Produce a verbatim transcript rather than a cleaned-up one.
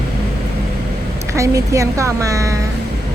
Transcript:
ใครมีเทียนก็เอามา